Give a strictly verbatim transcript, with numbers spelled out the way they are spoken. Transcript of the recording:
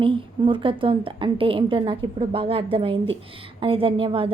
మీ మూర్ఖత్వం అంటే ఏమిటో నాకు ఇప్పుడు బాగా అర్థమైంది అని ధన్యవాదాలు.